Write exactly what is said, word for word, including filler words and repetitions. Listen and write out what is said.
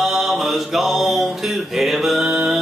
Mama's gone to heaven.